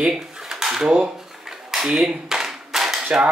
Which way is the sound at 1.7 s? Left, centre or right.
Centre.